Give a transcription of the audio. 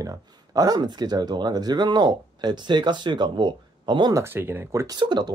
な。アラームつけちゃうと、なんか自分の、生活習慣を守んなくちゃいけない。これ規則だと。